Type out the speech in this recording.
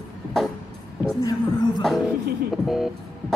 It's never over.